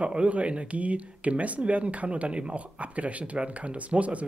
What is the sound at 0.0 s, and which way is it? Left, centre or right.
Speech, right.